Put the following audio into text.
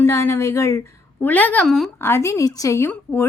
உண்டானவைகள். உலகமும் அதின் இச்சையும்.